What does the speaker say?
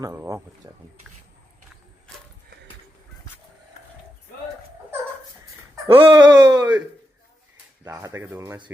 না, রং হচ্ছে এখন। ওই দা থেকে দোলনায়।